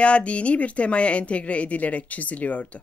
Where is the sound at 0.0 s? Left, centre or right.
Left.